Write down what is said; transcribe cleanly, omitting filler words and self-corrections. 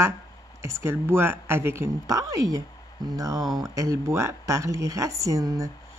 Est-ce qu'elle boit avec une paille? Non, elle boit par les racines.